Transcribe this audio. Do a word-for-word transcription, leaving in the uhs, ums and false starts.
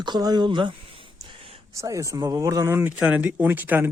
Kolay yolda sayıyorsun baba, buradan on iki tane on iki tane.